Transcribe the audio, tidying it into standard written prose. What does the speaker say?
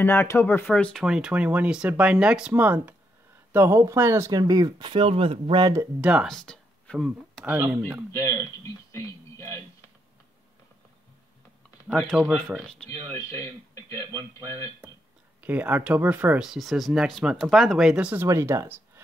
In October 1st, 2021, he said, by next month, the whole planet is going to be filled with red dust from, I don't even know. Something there to be seen, you guys. October 1st. You know they're saying, like that one planet. Okay, October 1st, he says next month. Oh, by the way, this is what he does.